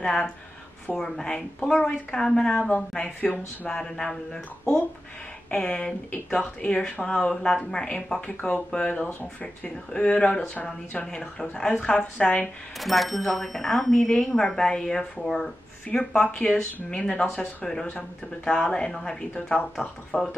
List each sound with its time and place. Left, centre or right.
0.0 s speech: centre
12.7 s speech: centre